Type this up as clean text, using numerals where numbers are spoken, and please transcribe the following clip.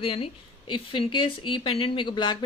అని. If in case ఈ pendant మీకు బ్లాక్.